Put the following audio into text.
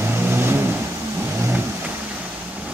(no speech)